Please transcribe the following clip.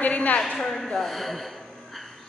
Getting that turn done.